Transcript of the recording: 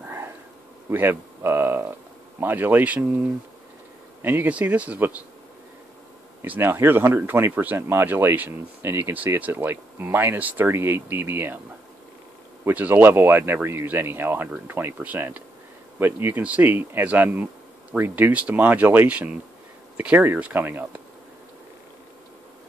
We have modulation, and you can see this is what's is now. Here's 120% modulation, and you can see it's at like minus 38 dBm, which is a level I'd never use anyhow, 120%. But you can see as I'm reduce the modulation, the carrier's coming up.